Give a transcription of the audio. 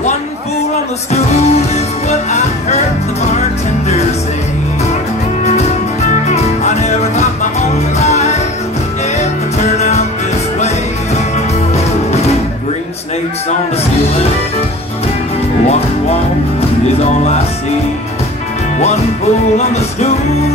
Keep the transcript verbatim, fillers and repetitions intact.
One fool on the stool is what I heard the bartender say. I never thought my own life would ever turn out this way. Green snakes on the ceiling, walking wall is all I see. One fool on the stool.